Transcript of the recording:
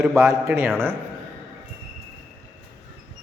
ഒരു ബാൽക്കണിയാണ്.